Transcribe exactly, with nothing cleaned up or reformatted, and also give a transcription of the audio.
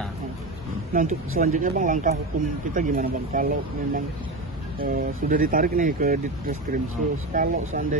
Nah, untuk selanjutnya Bang, langkah hukum kita gimana Bang? Kalau memang eh, sudah ditarik nih ke Ditreskrimsus, kalau seandainya